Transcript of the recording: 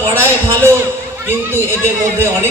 পড়ায় ভালো, কিন্তু এদের মধ্যে অনেক।